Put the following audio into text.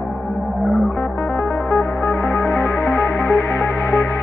(no speech)